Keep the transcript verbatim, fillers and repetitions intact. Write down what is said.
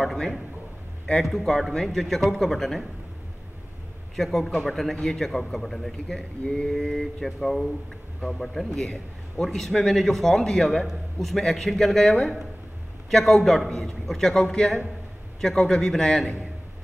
में, add to cart में जो चेकआउट का बटन है, चेकआउट का बटन है, ये चेकआउट का बटन है, ठीक है, ये चेकआउट का बटन ये है। और इसमें मैंने जो फॉर्म दिया हुआ है उसमें एक्शन क्या लगाया हुआ है, checkout dot P H P. और चेकआउट क्या है, चेकआउट अभी बनाया नहीं है।